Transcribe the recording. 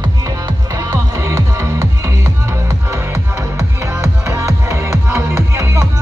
推广。